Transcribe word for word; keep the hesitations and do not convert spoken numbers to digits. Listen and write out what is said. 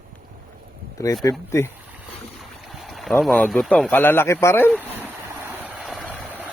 three fifty. Oh, mga gutom. Kalalaki pa rin.